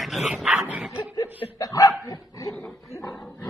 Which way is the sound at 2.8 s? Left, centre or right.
Left.